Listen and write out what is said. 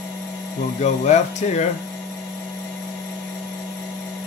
We'll go left here.